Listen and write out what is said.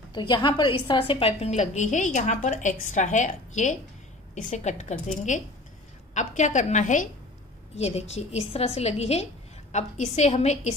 तो यहाँ पर इस तरह से पाइपिंग लग गई है, यहाँ पर एक्स्ट्रा है, ये इसे कट कर देंगे। अब क्या करना है, ये देखिए इस तरह से लगी है। अब इसे हमें इस